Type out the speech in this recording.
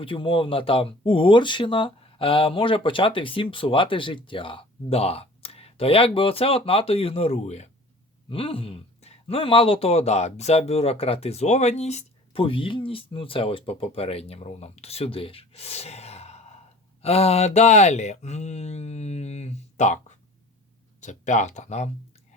Умовна там Угорщина може почати всім псувати життя. Да. То якби оце от НАТО ігнорує. Угу. Ну і мало того, да, забюрократизованість, повільність, ну це ось по попереднім рунам, то сюди ж. Далі. Так. Це п'ята, да?